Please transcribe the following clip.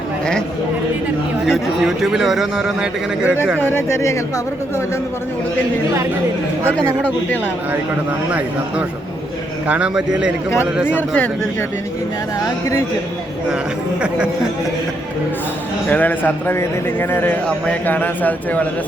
യൂട്യൂബിൽ ഓരോന്നോരോന്നായിട്ട് ഇങ്ങനെ കേൾക്കുകയാണ്. ഓരോ ചെറിയ ഹെൽപ്പ് അവർക്കൊക്കെ വല്ലതെന്ന് പറഞ്ഞു കൊടുക്കുകയും ചെയ്യും. ഇതൊക്കെ നമ്മുടെ കുട്ടികളാണ്. ആയിക്കോട്ടെ, നന്നായി, സന്തോഷം. കാണാൻ പറ്റിയതിൽ എനിക്കും വളരെ സന്തോഷം. തീർച്ചയായിട്ടും, തീർച്ചയായിട്ടും. എനിക്ക് ഞാൻ ആഗ്രഹിച്ചിരുന്നു. ഏതായാലും സത്രവേദിയിൽ ഇങ്ങനെ ഒരു അമ്മയെ കാണാൻ സാധിച്ചത് വളരെ.